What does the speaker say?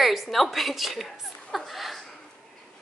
No pictures.